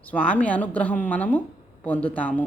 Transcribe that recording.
స్వామి అనుగ్రహం మనము పొందుతాము.